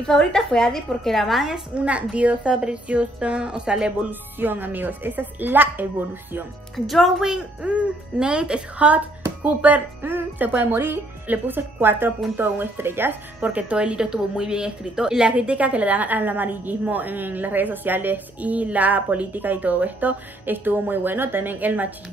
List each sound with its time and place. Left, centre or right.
0.0 s a woman's voice: centre
1.8 s a child's voice: right
4.0 s a woman's voice: right
6.9 s speech: centre
7.6 s a child's voice: right
10.4 s speech: right
13.4 s a child's voice: right
13.7 s a woman's voice: right